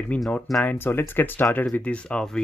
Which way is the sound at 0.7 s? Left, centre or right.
Left.